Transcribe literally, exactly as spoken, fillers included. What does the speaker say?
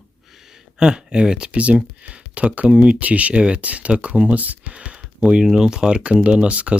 Heh, evet, bizim takım müthiş. Evet, takımımız oyunun farkında, nasıl.